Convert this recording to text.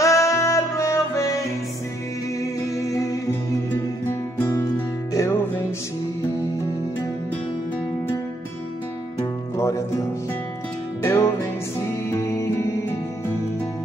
Eu venci. Eu venci. Glória a Deus. Eu venci.